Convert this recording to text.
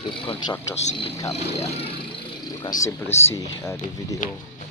The contractors in the camp here. You can simply see the video.